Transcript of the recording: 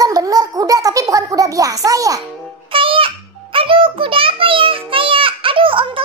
Kan bener kuda, tapi bukan kuda biasa ya. Kayak, aduh, kuda apa ya? Kayak, aduh, Om.